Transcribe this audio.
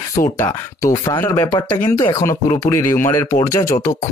সোটা। তো ফ্রান্সের ব্যাপারটা কিন্তু এখনো পুরোপুরি রিউমারের পর্যায়ে, যতক্ষণ।